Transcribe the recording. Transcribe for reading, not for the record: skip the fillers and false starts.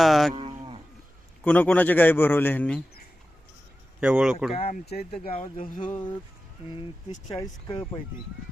कुणाकुणाचे गाय भरवले ह्यांनी या ओळखकडून? काय आमच्या इथं गावात जवळजवळ 30-40 कळप आहे ती.